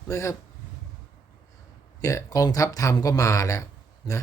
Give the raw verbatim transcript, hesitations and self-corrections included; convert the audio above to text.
นะครับ เนี่ยกองทัพธรรมก็มาแล้วนะ